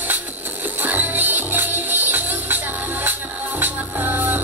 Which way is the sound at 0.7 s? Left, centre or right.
Right.